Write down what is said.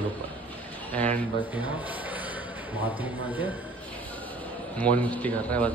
ऊपर। एंड बस यहाँ बाथरूम आ गया, मौज मस्ती कर रहा है बस।